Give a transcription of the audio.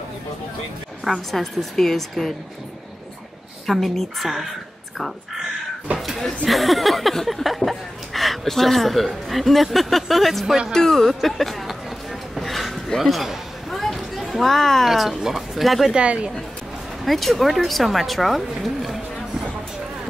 Rob says this beer is good. Kamenica, it's called. It's just for her. No, it's for two. Wow. Wow. That's a lot. Thank Благодаря. Why'd you order so much, Rob? Yeah.